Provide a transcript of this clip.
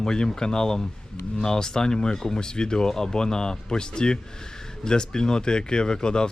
Моїм каналом на останньому якомусь відео або на пості для спільноти, який я викладав.